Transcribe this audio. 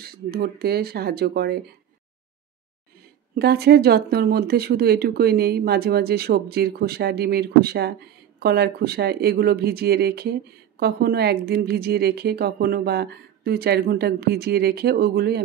ধরতে সাহায্য করে। গাছের যত্নর মধ্যে শুধু এটুকুই নেই, মাঝে মাঝে সবজির খোসা, ডিমের খোসা, কলার খোসা এগুলো ভিজিয়ে রেখে, কখনো একদিন ভিজিয়ে রেখে, কখনো বা 2-4 ঘন্টা ভিজিয়ে রেখে ওগুলোই।